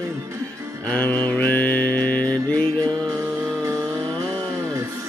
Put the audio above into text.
I'm already gone.